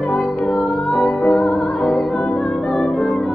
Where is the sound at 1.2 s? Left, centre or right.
Centre.